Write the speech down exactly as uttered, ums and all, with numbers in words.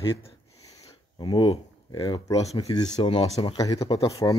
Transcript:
Carreta. Vamos, é a próxima aquisição nossa, é uma carreta plataforma.